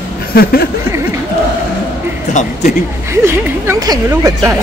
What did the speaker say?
ถามจริง น้ำแข็งเป็นรูปหัวใจ